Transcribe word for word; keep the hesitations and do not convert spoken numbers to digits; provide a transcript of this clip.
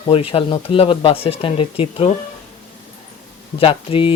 বরিশাল নথুল্লাবাদ বাস স্ট্যান্ডের চিত্র। যাত্রী।